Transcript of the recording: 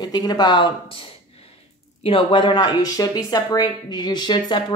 You're thinking about, you know, whether or not you should be separate. You should separate.